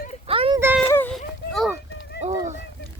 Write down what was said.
안 돼. 어.